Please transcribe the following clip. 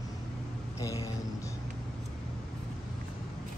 And